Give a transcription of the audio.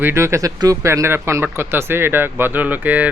Video cassette to pen drive convert করতেছে। এটা ভদ্রলোকের।